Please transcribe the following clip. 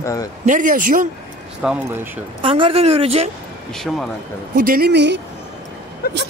Evet. Nerede yaşıyorsun? İstanbul'da yaşıyorum. Ankara'dan öğreneceksin. İşim var Ankara'da. Bu deli mi?